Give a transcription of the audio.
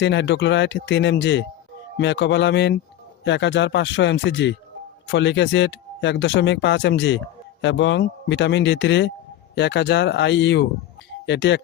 Hydrochloride 3 mg, mecobalamin 1500 mcg, folic acid 1.5 mg এবং vitamin D3 1000 IU। এটি।